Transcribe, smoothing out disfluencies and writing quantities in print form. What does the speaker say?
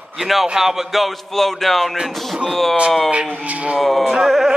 You know how it goes, flow down in slow mo.